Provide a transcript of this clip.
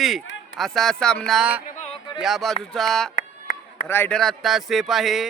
असा सामना. या बाजूचा रायडर आता सेफ आहे.